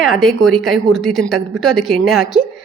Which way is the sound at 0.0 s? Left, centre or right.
Centre.